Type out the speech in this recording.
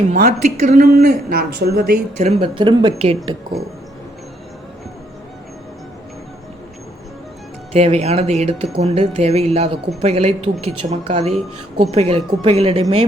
மாற்றிக்கணும்னு நான் சொல்வதை திரும்ப திரும்ப கேட்டுக்கோ. தேவையானதை எடுத்துக்கொண்டு தேவையில்லாத குப்பைகளை தூக்கி சுமக்காதே. குப்பைகளை குப்பைகளிடமே.